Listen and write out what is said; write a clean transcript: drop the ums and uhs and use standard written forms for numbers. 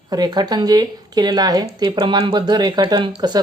रेखाटन जे केलेलं आहे ते प्रमाणबद्ध रेखाटन कसं.